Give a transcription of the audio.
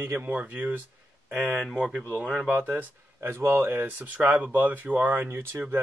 Me get more views and more people to learn about this, as well as subscribe above if you are on YouTube.